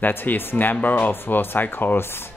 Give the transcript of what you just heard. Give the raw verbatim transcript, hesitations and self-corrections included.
That is number of cycles.